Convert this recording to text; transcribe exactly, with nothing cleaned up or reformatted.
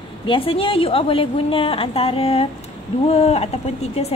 Biasanya you all boleh guna antara dua ataupun tiga.